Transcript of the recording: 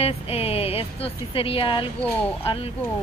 Esto sí sería algo